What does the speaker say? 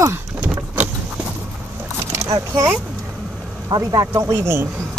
Okay. I'll be back. Don't leave me.